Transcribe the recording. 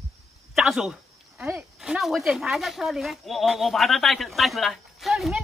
家属。哎，那我检查一下车里面。我把他带出来。车里面。